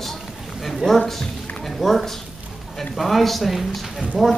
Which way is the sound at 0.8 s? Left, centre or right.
Centre.